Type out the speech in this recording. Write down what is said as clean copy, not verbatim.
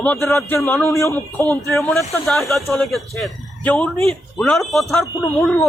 আমাদের রাজ্যের মাননীয় মুখ্যমন্ত্রী এমন একটা জায়গা চলে গেছেন যে উনি ওনার কথার কোনো মূল্য।